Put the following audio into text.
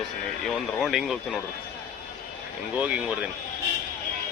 ಈ ಒಂದು ರೌಂಡ್ ಹಿಂಗೆ ಹೋಗ್ತೀನಿ ನೋಡ್ರಿ, ಹಿಂಗೆ ಹೋಗಿ ಹಿಂಗೆ ಬರ್ತೀನಿ.